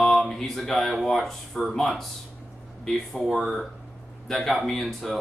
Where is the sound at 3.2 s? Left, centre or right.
Centre.